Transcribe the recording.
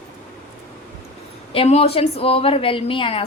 Emotions overwhelm me అని.